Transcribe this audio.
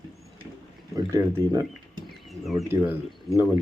வெட்டி எடுத்திங்கன்னா இந்த ஒட்டி வருது. இன்னும் கொஞ்சம்.